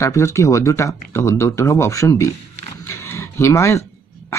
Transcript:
তাৰপিছত কি হ'ব? দুটা। তো শুদ্ধ উত্তৰ হ'ব অপশ্যন বি। হিমাই।